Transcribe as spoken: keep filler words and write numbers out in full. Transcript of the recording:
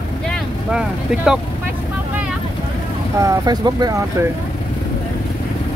យ៉ាង បាទ TikTok Facebook ទេ? អឺ Facebook វាអត់ទេ។